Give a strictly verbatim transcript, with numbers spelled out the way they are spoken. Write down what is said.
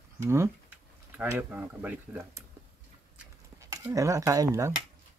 Hmm? Kaya pa makabalik sa dati. Kaya nga, kain lang.